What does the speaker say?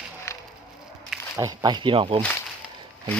ไปไปพี่น้องผม